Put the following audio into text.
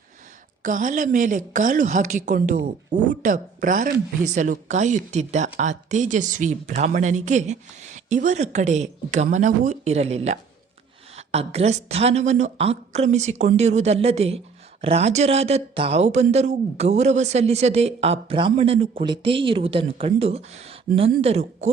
ಕಾಲ ಮೇಲೆ ಕಾಲು ಹಾಕಿಕೊಂಡು ಊಟ ಪ್ರಾರಂಭಿಸಲು ಕಾಯುತ್ತಿದ್ದ ಆ ತೇಜಸ್ವಿ ಬ್ರಾಹ್ಮಣನಿಗೆ ಇವರ ಕಡೆ ಗಮನವೂ ಇರಲಿಲ್ಲ. ಅಗ್ರಸ್ಥಾನವನ್ನು ಆಕ್ರಮಿಸಿಕೊಂಡಿರುವುದಲ್ಲದೆ ರಾಜರಾದ ತಾವು ಬಂದರೂ ಗೌರವ ಸಲ್ಲಿಸದೆ ಆ ಬ್ರಾಹ್ಮಣನು ಕುಳಿತೇ ಇರುವುದನ್ನು ಕಂಡು ನಂದರು.